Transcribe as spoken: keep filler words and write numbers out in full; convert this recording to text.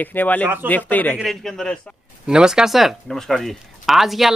देखने वाले देखते सात सौ सत्तर रुपए की ही रह जाए। रेंज के अंदर है। नमस्कार सर, नमस्कार जी। आज क्या।